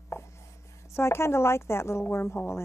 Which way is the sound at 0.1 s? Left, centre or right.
Left.